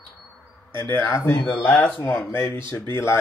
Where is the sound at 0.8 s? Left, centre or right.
Left.